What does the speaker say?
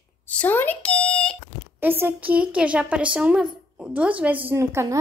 Sonic! Esse aqui que já apareceu duas vezes no canal.